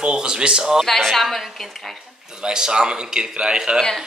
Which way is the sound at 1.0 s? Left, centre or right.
Centre.